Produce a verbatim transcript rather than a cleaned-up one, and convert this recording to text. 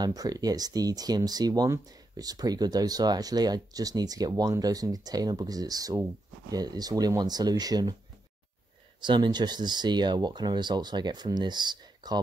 I'm pretty, yeah, it's the T M C one, which is a pretty good doser actually. I just need to get one dosing container because it's all yeah, it's all in one solution. So I'm interested to see uh, what kind of results I get from this carbon.